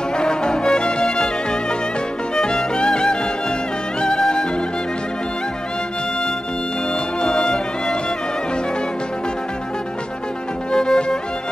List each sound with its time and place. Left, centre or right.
0.2 s music: centre
7.2 s music: centre
10.7 s music: centre